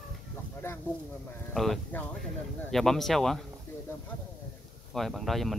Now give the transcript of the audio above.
Lọc nó đang bung mà ừ. Nhỏ cho nên là giờ bấm xeo hả? Chưa đơm hết. Rồi bạn đo cho mình.